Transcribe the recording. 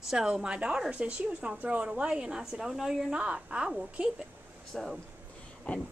So my daughter said she was going to throw it away, and I said, oh, no, you're not. I will keep it. So, and